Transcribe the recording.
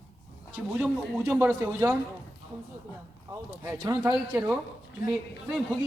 지금 5점 벌었어요. 5점. 점수 그냥 아웃. 네, 저는 타격제로 준비. 선생님 거기.